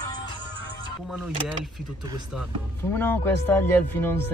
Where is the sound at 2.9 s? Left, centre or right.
Centre.